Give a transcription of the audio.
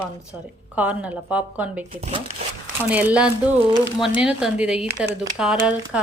ಸಾರಿ, corn ಅಲ್ಲ, popcorn ಬೇಕಿತ್ತು. ಅವನು ಎಲ್ಲದ್ದು ಮೊನ್ನೆನೂ ತಂದಿದ್ದೆ ಈ ಥರದ್ದು ಖಾರ.